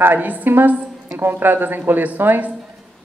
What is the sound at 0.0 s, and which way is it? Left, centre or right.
Speech, right.